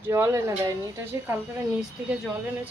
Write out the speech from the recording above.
জল এনে দেয়নি, এটা সে কালকে নিচ থেকে জল এনেছে।